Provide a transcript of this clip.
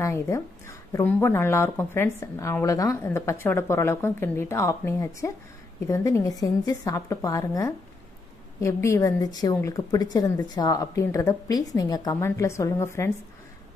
தான் இது. ரொம்ப நல்லாயிருக்கும் ஃப்ரெண்ட்ஸ். அவ்வளோதான். இந்த பச்சை வடை போகிற அளவுக்கும் கிண்டிட்டு ஆஃப் பண்ணியாச்சு. இது வந்து நீங்கள் செஞ்சு சாப்பிட்டு பாருங்கள், எப்படி வந்துச்சு, உங்களுக்கு பிடிச்சிருந்துச்சா அப்படின்றத ப்ளீஸ் நீங்கள் கமெண்ட்டில் சொல்லுங்கள் ஃப்ரெண்ட்ஸ்.